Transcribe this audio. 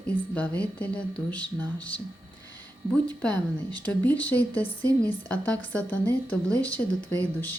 І Збавителя душ наших. Будь певний, що більша інтенсивність атак сатани, то ближче до твоєї душі.